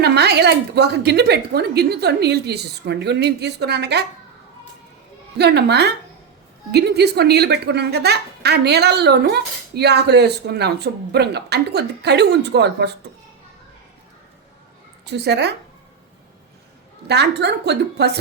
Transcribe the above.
అమ్మా ఇలా ఒక గిన్నె పెట్టుకొని గిన్నెతో నీళ్ళు తీసేసుకోండి. నేను తీసుకున్నానుగా, ఇదిగోండమ్మా గిన్నె తీసుకొని నీళ్ళు పెట్టుకున్నాను కదా, ఆ నీళ్ళల్లోనూ ఈ ఆకులు వేసుకుందాం శుభ్రంగా. అంటే కొద్ది కడిగి ఉంచుకోవాలి ఫస్ట్. చూసారా, దాంట్లో కొద్ది పసుపు.